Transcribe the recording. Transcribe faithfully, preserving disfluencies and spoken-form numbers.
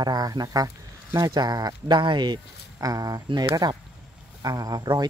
รานะคะ น่าจะได้ ในระดับ รอย